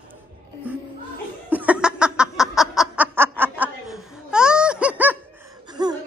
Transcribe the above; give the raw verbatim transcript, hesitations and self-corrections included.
I thought I would fool you.